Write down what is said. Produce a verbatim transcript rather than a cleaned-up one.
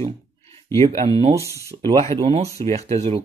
يبقى النص الواحد ونص بيختزلوا.